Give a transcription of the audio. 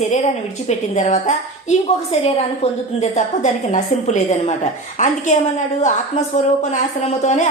శరీరాన్ని విడిచిపెట్టిన తర్వాత ఇంకొక శరీరాన్ని పొందుతుందే తప్ప దానికి నశింపు లేదనమాట. అందుకే ఏమన్నాడు, ఆత్మస్వరూప నాశనముతోనే.